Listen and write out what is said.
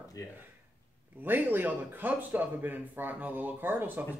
Yeah. Lately, all the Cubs stuff have been in front, and all the Cardinal stuff has